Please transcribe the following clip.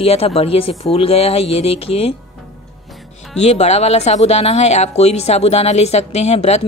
दिया था, बढ़िया से फूल गया है। ये देखिए, ये बड़ा वाला साबूदाना है, आप कोई भी साबूदाना ले सकते हैं। व्रत।